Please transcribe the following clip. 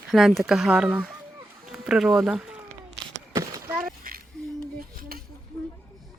Глянь, така гарна природа.